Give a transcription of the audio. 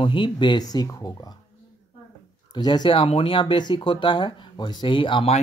ही basic होगा। तो जैसे अमोनिया बेसिक होता है वैसे ही अमाइन।